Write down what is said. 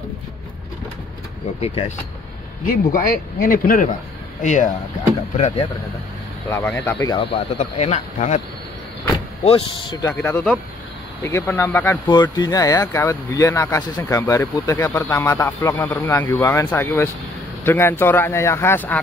Oke guys. Ini bukanya ini bener ya, Pak? Iya, agak berat ya ternyata lawangnya, tapi nggak apa-apa, tetap enak banget. Wus, sudah kita tutup. Iki penampakan bodinya ya, kawit biyen akase sing gambare putih kayak pertama tak vlog nang terminal Giwangan, saiki wis dengan coraknya yang khas.